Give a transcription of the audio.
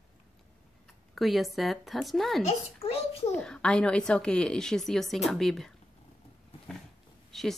Kuya Seth has none. It's scraping. I know, it's okay. She's using a bib. She's